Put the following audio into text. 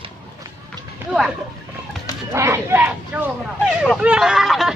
Dua.